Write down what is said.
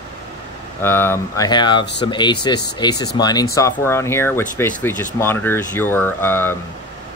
I have some ASIS mining software on here, which basically just monitors your